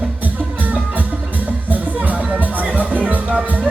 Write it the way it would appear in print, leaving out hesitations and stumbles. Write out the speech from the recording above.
สนุกสนานกันไปครับคุณผู้ชมครับ